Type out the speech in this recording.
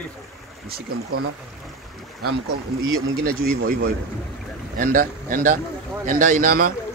Mshike mkono. Na mkono hiyo mwingine juu hivyo hivyo hivyo. Enda, enda, enda, inama.